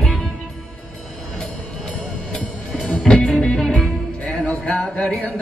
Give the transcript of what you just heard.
Channels got in.